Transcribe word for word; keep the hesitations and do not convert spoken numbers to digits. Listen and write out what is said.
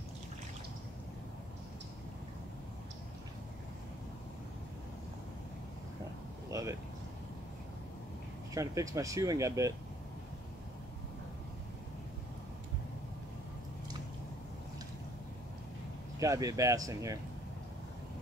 Love it. Just trying to fix my shoe and got bit. There's gotta be a bass in here.